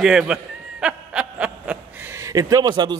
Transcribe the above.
Jeba. Então, moçada,